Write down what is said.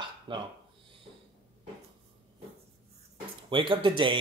No. Wake up the day.